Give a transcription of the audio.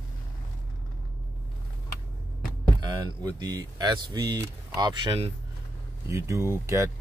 And with the SV option, you do get